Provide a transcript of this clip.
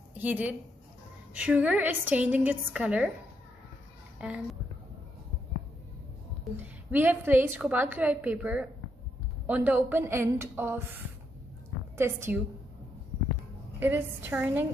Heated. Sugar is changing its color, and we have placed cobalt chloride paper on the open end of test tube. It is turning.